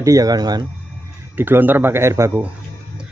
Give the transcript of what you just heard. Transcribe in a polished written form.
Ya kawan-kawan, digelontor pakai air baku.